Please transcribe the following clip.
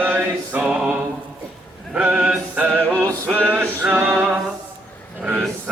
Eleison, Chryste, usłysz nas. Chryste.